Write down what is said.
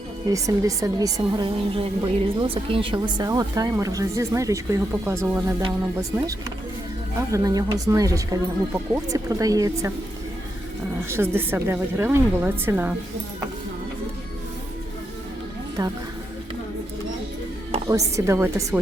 88 гривень вже якби і Різдво закінчилося. О, таймер вже зі знижечкою, його показувала недавно без знижки, а вже на нього знижечка. Він в упаковці продається. 69 гривень була ціна. Так. Ось ці давайте.